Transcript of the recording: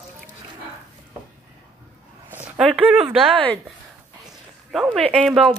I could have died. Don't be aimbot.